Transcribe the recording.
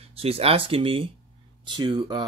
So it's asking me to